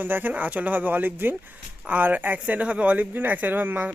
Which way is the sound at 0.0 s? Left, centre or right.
Right.